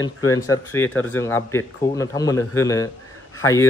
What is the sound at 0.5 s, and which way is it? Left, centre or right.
Speech, centre.